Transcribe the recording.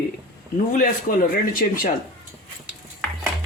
నువ్వులు వేసుకోవాలి 2 చెంచాలు.